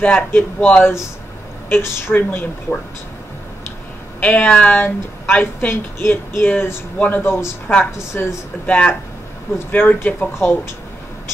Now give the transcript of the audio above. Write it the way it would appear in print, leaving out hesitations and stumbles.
That it was extremely important. And I think it is one of those practices that was very difficult.